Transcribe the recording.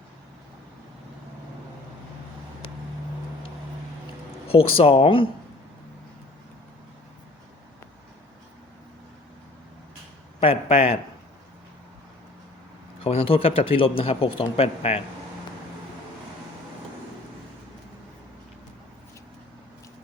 62 88ขอประทานโทษครับจับที่ลบนะครับ6288